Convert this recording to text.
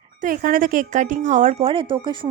তো এখানে তো কেক কাটিং হওয়ার পরে তোকে।